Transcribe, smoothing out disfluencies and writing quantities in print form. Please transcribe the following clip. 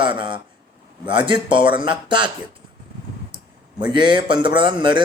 अजित पवारांना का घेतलं? म्हणजे पंतप्रधान नरेंद्र.